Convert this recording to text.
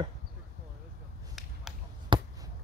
6-4, let's go.